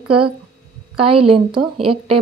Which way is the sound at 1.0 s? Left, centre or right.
Right.